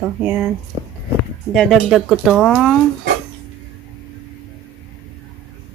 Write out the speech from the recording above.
Yan. Dadagdag ko tong.